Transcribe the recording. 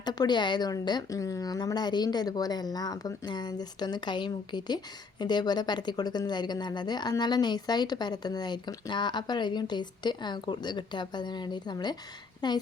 ആട്ടപ്പൊടി ആയതുകൊണ്ട് നമ്മുടെ അരീന്റെ ഇതുപോലെയല്ല. അപ്പം ജസ്റ്റ് ഒന്ന് കൈ മുക്കിയിട്ട് ഇതേപോലെ പരത്തി കൊടുക്കുന്നതായിരിക്കും നല്ലത്. അത് നല്ല നൈസായിട്ട് പരത്തുന്നതായിരിക്കും, അപ്പോഴായിരിക്കും ടേസ്റ്റ് കൂടുതൽ കിട്ടുക. അപ്പോൾ അതിന് വേണ്ടിയിട്ട് നമ്മൾ.